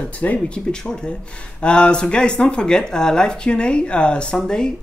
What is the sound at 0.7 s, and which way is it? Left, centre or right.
Speech, centre.